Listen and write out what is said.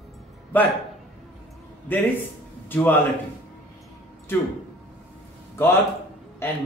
But there is duality. Two, God and